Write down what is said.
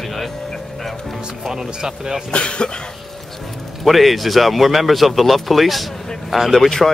You know, having some fun on a Saturday afternoon. What it is, is we're members of the Love Police, and we try.